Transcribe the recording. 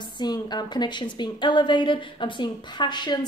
Seeing connections being elevated. I'm seeing passions.